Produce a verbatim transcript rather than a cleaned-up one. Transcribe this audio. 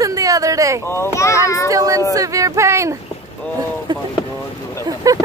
The other day. Oh my I'm still in severe pain. Oh my God.